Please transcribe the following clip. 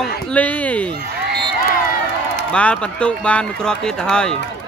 លីបាល់បន្ទុកបានមួយគ្រាប់ទៀតទៅហើយ។